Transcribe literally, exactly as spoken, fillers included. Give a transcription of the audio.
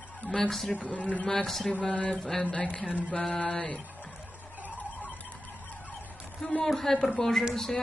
Max, re max revive, and I can buy two more hyper potions, yeah.